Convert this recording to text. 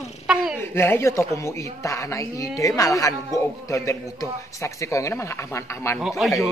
Lah iya tokomu Ita anak ide malahan mbok dandan wuduh seksi koyo ngene malah aman-aman. Oh iya.